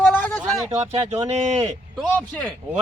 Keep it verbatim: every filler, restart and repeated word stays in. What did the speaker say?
લાગે છે. જોની ટોપ છે, જોની. ટોપ છે.